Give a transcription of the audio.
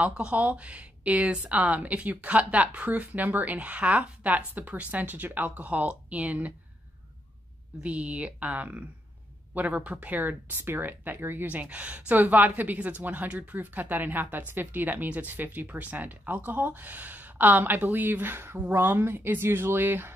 Alcohol is, if you cut that proof number in half, that's the percentage of alcohol in the whatever prepared spirit that you're using. So with vodka, because it's 100 proof, cut that in half, that's 50. That means it's 50% alcohol. I believe rum is usually